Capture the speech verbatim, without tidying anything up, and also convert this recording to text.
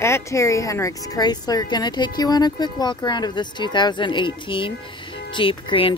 At Terry Henricks Chrysler, gonna take you on a quick walk around of this two thousand eighteen Jeep Grand.